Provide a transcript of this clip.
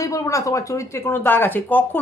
বলবো না তোমার চরিত্রে কোনো দাগ আছে, কখন।